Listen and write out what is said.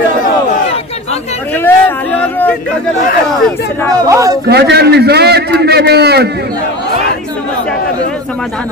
काजल निषाद जिंदाबाद। सारी समस्या का जो है समाधान।